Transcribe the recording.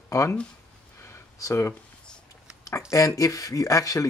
On. So, and if you actually